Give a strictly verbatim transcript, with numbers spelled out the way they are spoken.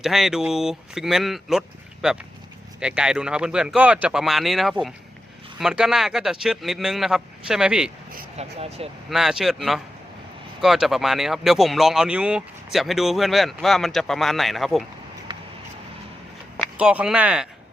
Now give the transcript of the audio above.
จะให้ดู fitment รถแบบไกลๆดูนะครับเพื่อนๆ ก็จะประมาณนี้นะครับผม มันก็หน้าก็จะเชิดนิดนึงนะครับ ใช่ไหมพี่ ครับหน้าเชิด หน้าเชิดเนาะ ก็จะประมาณนี้ครับ เดี๋ยวผมลองเอานิ้วเสียบให้ดูเพื่อนๆว่ามันจะประมาณไหนนะครับผม ก็ข้างหน้า